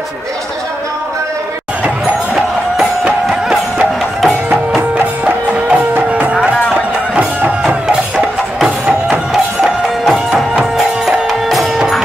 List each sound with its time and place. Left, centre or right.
2.8 s music: right
3.3 s music: centre
4.9 s music: right
9.3 s music: centre
11.2 s music: centre